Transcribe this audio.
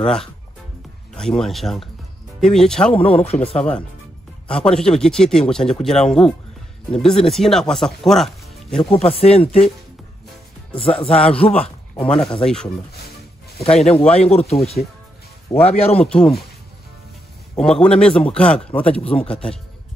Aha ahi mwanshanga. Ebi ekihango munonga n'okushomesa abaana, ahakuba nikyo kiba kiri ekyetengo kyangye kugira ngu ni bizinesi ei naakubaasa kukora erikumpa sente za juba omwana akaza aha ishomero. Nkanyenda ngu waahinga orutookye, waabyara omutumba, omwaka gumwe n'ameezi 6 nooba otandikire kuza omu katare.